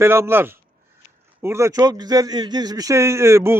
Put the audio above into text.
Selamlar. Burada çok güzel, ilginç bir şey buldum.